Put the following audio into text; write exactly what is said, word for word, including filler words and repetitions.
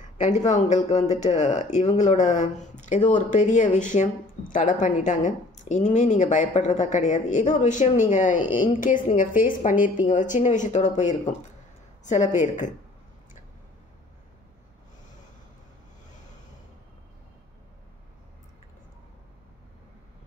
கண்டிப்பாக உங்களுக்கு வந்துட்டு இவங்களோட ஏதோ ஒரு பெரிய விஷயம் தடை பண்ணிட்டாங்க. இனிமேல் நீங்கள் பயப்படுறதா கிடையாது. ஏதோ ஒரு விஷயம் நீங்கள் இன்கேஸ் நீங்கள் ஃபேஸ் பண்ணியிருப்பீங்க, ஒரு சின்ன விஷயத்தோட போயிருக்கும் சில பேருக்கு.